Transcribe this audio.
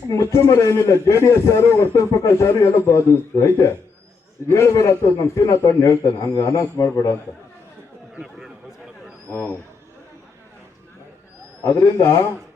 ಮುಚ್ಚುಮರೆ ಏನಿಲ್ಲ. JDS ಯಾರು, ವರ್ತೂರ್ ಪ್ರಕಾಶ್ ಯಾರು, ಎಲ್ಲ ಅದು ಐತೆ. ಇದು ಹೇಳ್ಬೇಡ ಅಂತ ನಮ್ಮ ಶ್ರೀನಾಥ್ ಅಣ್ಣ ಹೇಳ್ತಾನೆ, ಹಂಗ ಅನೌನ್ಸ್ ಮಾಡಬೇಡ ಅಂತ. ಅದರಿಂದ.